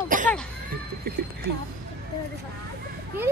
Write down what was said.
पकड़।